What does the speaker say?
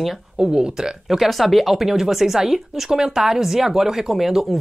Ou outra. Eu quero saber a opinião de vocês aí nos comentários e agora eu recomendo um